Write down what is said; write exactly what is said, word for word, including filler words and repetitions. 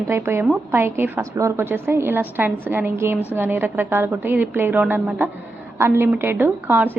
Enter అయిపోయాము. పైకి first ఫ్లోర్కి వచ్చేస్తే ఇలా స్టంట్స్ కానీ గేమ్స్ కానీ రకరకాలుగా ఉంటాయి. ఇది ప్లే గ్రౌండ్ అనమాట. Unlimited cars.